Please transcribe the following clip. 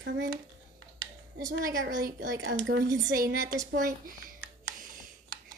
Come in. This one I got really, like, I was going insane at this point.